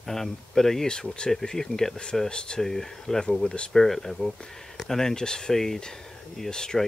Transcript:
But a useful tip, if you can get the first two level with the spirit level and then just feed your straight